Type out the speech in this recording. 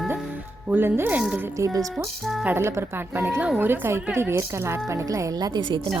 உளுந்து, 2 table spoon கடலைப்பருப்பு add பண்ணிக்கலாம். ஒரு கைப்பிடி வேர்க்கடலை ஆட் பண்ணிக்கலாம். எல்லாத்தையும் சேர்த்து.